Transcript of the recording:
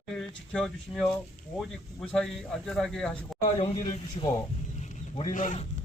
지켜주시며 오직 무사히 안전하게 하시고 용기를 주시고 우리는.